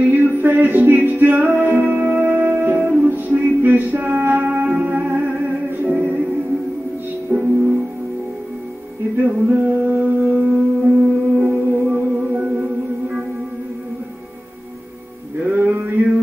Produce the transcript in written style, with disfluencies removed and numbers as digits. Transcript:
Your face keeps down with sleepless eyes. You don't know. Girl, you.